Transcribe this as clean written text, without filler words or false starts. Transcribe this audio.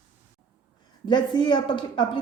Для цієї